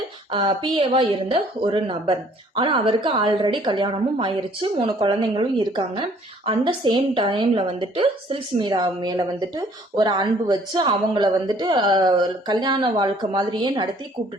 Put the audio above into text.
பிஏவா இருந்த ஒரு நபர். ஆனா அவருக்கு ஆல்ரெடி கல்யாணமும் ஆயிருச்சு, 3 குழந்தைங்களும் இருக்காங்க. அந்த சேம் டைம்ல வந்துட்டு சில்க் ஸ்மிதா மேல வந்துட்டு ஒரு அன்பு வச்சு அவங்கள வந்துட்டு கல்யாண வாழ்க்கை மாதிரியே நடத்தி கூப்பிட்டு.